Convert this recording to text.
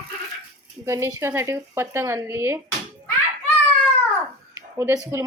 गणेशकासाठी पतंग आणली आहे. उद्या स्कूल.